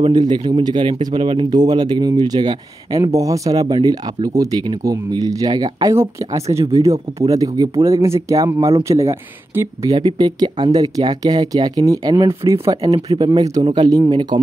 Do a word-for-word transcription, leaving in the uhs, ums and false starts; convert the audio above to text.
Bundle देखने को मिल जाएगा, रैम्पेज वाला बंडल दो वाला देखने को मिल जाएगा एंड बहुत सारा बंडल आप लोग को देखने को मिल जाएगा। I hope कि आज का जो वीडियो आपको पूरा देखोगे, पूरा देखने से क्या मालूम चलेगा कि वीआईपी पैक के अंदर क्या क्या है क्या क्या नहीं। And man free fire and free fire max दोनों का लिंक मैंने।